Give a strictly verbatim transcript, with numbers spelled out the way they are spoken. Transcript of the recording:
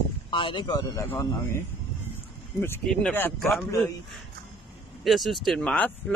Nej, det gør det da godt nok ikke. Der Måske den er for gammel. Bobler i. Jeg synes, det er en meget flot.